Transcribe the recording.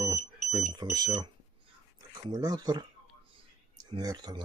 Вимкнувся акумулятор, інвертор.